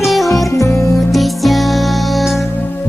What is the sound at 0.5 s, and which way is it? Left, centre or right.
Music, left.